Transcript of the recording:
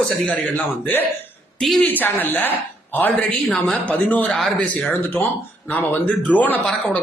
அதிகாரிகள்லாம் வந்து டிவி சேனல்ல ஆல்ரெடி நாம 11 ஏர்பேஸ் இழந்துட்டோம், நாம வந்து ட்ரோனை பறக்க விட.